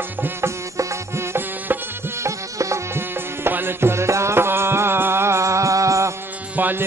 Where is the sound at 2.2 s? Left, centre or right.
Right.